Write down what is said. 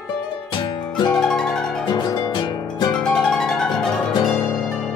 (no speech)